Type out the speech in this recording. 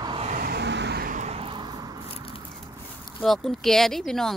ดอกกุญแจดิพี่น้อง